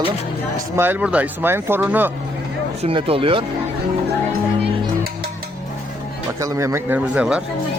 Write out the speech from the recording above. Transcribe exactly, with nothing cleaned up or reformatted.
İsmail burada. İsmail'in torunu sünnet oluyor. Bakalım yemeklerimiz ne var.